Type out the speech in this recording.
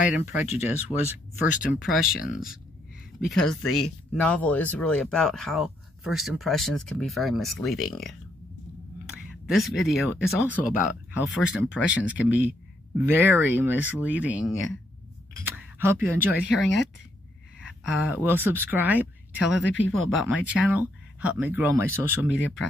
And Prejudice was first impressions, because the novel is really about how first impressions can be very misleading. This video is also about how first impressions can be very misleading. Hope you enjoyed hearing it. Will subscribe, tell other people about my channel, help me grow my social media presence.